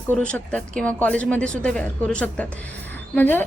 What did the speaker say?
करू शकतात किंवा कॉलेजमध्ये सुद्धा वेअर करू शकतात. म्हणजे.